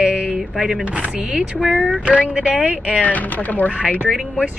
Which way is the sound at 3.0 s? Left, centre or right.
Left.